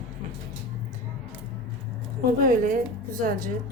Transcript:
Bunu böyle güzelce.